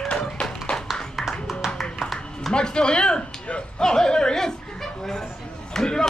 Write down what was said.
Is Mike still here? Yeah. Oh, hey, there he is. Sneaking up.